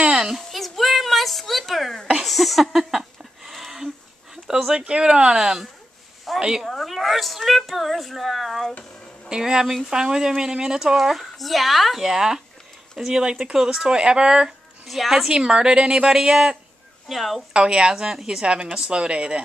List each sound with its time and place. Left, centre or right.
0.4 s a sound: centre
2.2 s speech: centre
3.0 s a sound: centre
4.5 s speech: centre
6.3 s a sound: centre
6.7 s speech: centre
9.3 s speech: centre
14.9 s speech: centre
15.2 s speech: centre
17.1 s speech: centre
17.5 s speech: centre